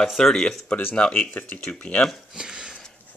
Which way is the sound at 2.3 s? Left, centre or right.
Centre.